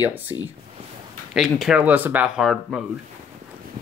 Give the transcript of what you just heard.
DLC. I can care less about hard mode.